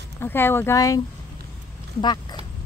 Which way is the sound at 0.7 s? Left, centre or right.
Left.